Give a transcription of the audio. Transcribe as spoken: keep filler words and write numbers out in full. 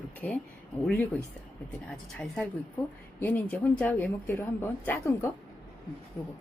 이렇게 올리고 있어요. 그랬더니 아주 잘 살고 있고, 얘는 이제 혼자 외목대로 한번 작은 거, 음, 요거.